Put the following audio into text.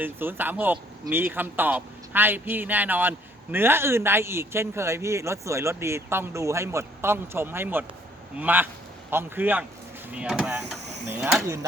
1036 มีคำตอบให้พี่แน่นอน เหนืออื่นใดอีกเช่นเคยพี่รถสวยรถดีต้องดูให้หมดต้องชมให้หมดมาห้องเครื่องเนี่ยแหละเหนืออื่น